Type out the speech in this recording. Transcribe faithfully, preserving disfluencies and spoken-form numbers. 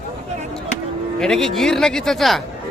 এটা কি গির নাকি চাচা?